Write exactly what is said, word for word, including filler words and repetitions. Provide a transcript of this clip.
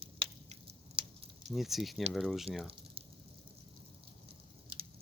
Nic ich nie wyróżnia.